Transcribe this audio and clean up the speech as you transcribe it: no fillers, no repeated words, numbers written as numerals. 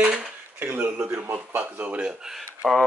Take a little look at the motherfuckers over there.